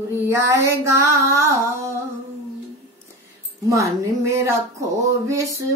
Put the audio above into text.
आएगा। मन में रखो विश्वास।